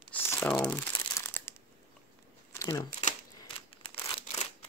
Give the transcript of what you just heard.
So, you know.